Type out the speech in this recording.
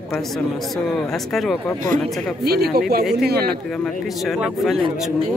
Personal. So askari wako hapo wanataka kufanya, maybe I think wanapiga mapicha waende kufanya uchunguzi.